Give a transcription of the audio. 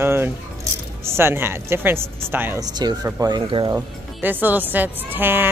Own sun hat. Different styles too for boy and girl. This little set's 10.